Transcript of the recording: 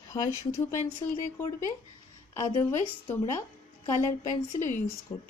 হয় শুধু পেন্সিল দিয়ে করবে, আদারওয়াইজ তোমরা কালার পেন্সিলও ইউজ করতে।